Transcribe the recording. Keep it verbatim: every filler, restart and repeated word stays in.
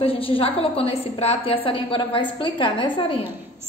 A gente já colocou nesse prato e a Sarinha agora vai explicar, né, Sarinha?